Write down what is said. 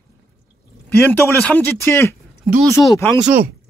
BMW 3GT 누수 방수.